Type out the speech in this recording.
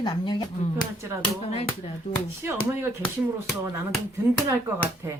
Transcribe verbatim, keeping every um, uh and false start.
남녀 불편할지라도 불편할지라도 시어머니가 계심으로써 나는 좀 든든할 것 같아.